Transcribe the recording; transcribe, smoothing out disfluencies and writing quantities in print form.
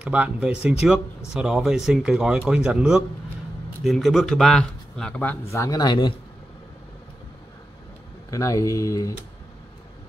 Các bạn vệ sinh trước, sau đó vệ sinh cái gói có hình giọt nước. Đến cái bước thứ ba là các bạn dán cái này lên. Cái này.